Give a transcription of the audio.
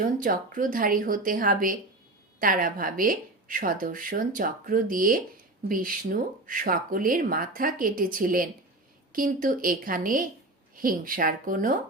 চক্রধারী হতে হবে। তারা ভাবে সুদর্শন চক্র দিয়ে বিষ্ণু সকলের মাথা কেটেছিলেন, কিন্তু এখানে হিংসার কোনো